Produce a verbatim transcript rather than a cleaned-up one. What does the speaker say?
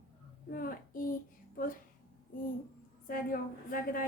No i, po, i serio zagraj.